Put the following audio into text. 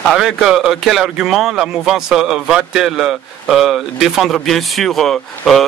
Avec quel argument la mouvance va-t-elle défendre bien sûr?